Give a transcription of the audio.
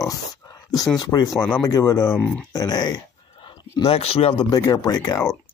This seems pretty fun. I'm gonna give it an A. Next, we have the Big Air Breakout.